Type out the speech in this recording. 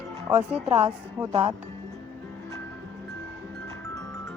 असे त्रास होतात.